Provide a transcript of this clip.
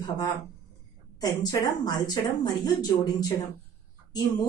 భవ. తెంచడం, మలచడం మరియు జోడించడం, ఈ మూడు.